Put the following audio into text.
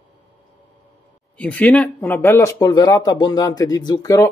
Infine, una bella spolverata abbondante di zucchero.